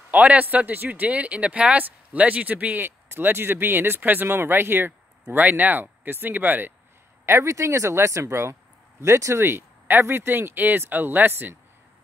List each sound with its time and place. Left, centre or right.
0.1 s speech: right
7.2 s speech: right